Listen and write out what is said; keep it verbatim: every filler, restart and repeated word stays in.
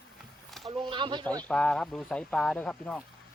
เอาลงน้ำให้ ดูสายปลาครับดูสายปลาด้วยครับพี่น้อง